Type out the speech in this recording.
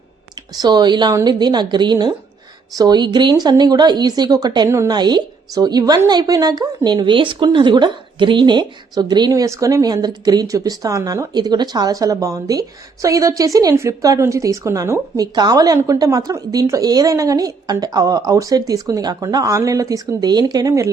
So ఇలా ఉండిద్ది నా గ్రీన్. సో ఈ గ్రీన్స్ అన్నీ కూడా ఈజీగా ఒక 10 ఉన్నాయి. సో ఇవన్నీ అయిపోయినాక నేను వేసుకున్నది కూడా గ్రీనే. సో గ్రీన్ వేసుకొని మీ అందరికి గ్రీన్ చూపిస్తా అన్నాను. ఇది కూడా చాలా చాలా బాగుంది. సో ఇది వచ్చేసి నేను ఫ్లిప్కార్ట్ నుంచి తీసుకున్నాను. మీకు కావాలి అనుకుంటే మాత్రం దీంట్లో ఏదైనా కానీ, అంటే అవుట్ సైడ్ తీసుకుంది కాకుండా ఆన్లైన్లో తీసుకుంది దేనికైనా మీరు.